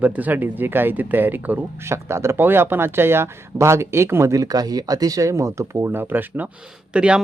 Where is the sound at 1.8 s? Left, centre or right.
Right.